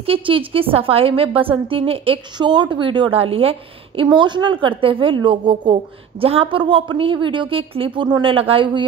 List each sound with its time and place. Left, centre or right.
0.0 s a woman's voice: right